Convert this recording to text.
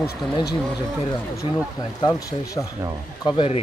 Muistan ensimmäisen kerran, kun sinut näin tansseissa. Joo. Kaveri.